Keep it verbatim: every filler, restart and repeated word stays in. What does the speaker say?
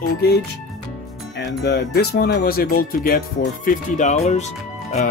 O-gauge, and uh, this one I was able to get for fifty dollars. Uh,